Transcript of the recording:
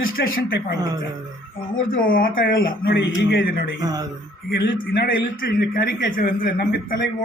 Illustration type ಆಗ್ಬಿಡುತ್ತೆ. ಅವ್ರದ್ದು ಆ ಥರ ಇರಲ್ಲ ನೋಡಿ, ಹೀಗೆ ಇದೆ ನೋಡಿ. ಈಗ ನೋಡಿ, ಇಲಿಸ್ಟ್ರೇಷನ್ ಕ್ಯಾರಿಕೇಚರ್ ಅಂದರೆ ನಮಗೆ ತಲೆಗೆ.